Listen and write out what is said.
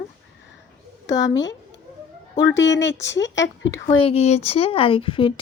তো আমি উল্টিয়ে নিচ্ছি, এক ফিট হয়ে গিয়েছে, আরেক ফিট।